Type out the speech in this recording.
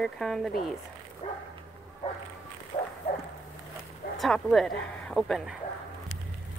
Here come the bees. Top lid open.